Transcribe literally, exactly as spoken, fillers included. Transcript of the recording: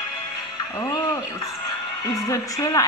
Oh, it's, it's the trailer.